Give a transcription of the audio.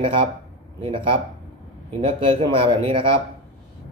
นะครับนี่นะครับ มีเนื้อเกยขึ้นมาแบบนี้นะครับ